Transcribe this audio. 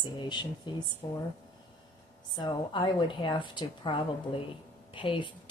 Association fees for. So I would have to probably pay.